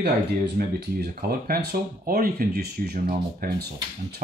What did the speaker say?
Good idea is maybe to use a coloured pencil, or you can just use your normal pencil and